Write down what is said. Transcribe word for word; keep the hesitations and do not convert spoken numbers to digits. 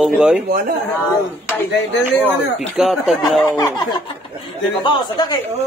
Unggoy. Dali mo na. Pikatag na. Babaw sa dakay.